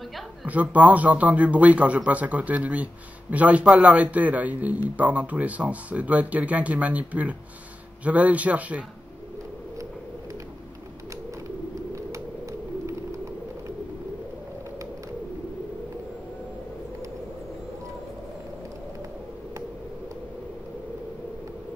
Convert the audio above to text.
Je pense, j'entends du bruit quand je passe à côté de lui. Mais j'arrive pas à l'arrêter, là. Il part dans tous les sens. Il doit être quelqu'un qui manipule. Je vais aller le chercher.